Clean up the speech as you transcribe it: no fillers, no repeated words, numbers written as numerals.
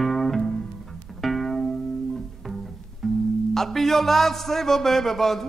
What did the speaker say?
I'd be your lifesaver, baby, but